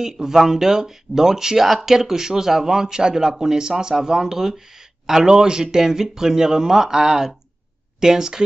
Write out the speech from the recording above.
Vendeur, donc tu as quelque chose à vendre, tu as de la connaissance à vendre. Alors, je t'invite premièrement à t'inscrire.